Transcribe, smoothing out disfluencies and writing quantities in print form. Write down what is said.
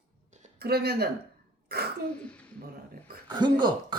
그러면은 큰 뭐라 그래? 큰 거.